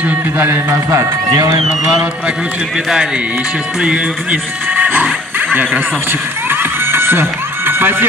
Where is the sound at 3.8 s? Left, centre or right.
Centre.